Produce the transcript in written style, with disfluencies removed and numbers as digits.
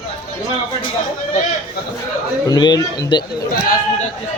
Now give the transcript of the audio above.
2000 అంతే.